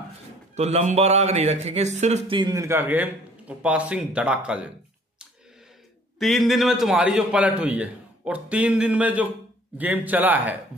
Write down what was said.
तो लंबा राग नहीं रखेंगे, सिर्फ 3 दिन का गेम और पासिंग धड़ाका। 3 दिन में तुम्हारी जो पलट हुई है और 3 दिन में जो गेम चला है।